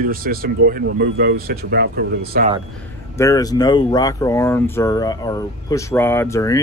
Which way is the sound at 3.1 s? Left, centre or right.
Centre.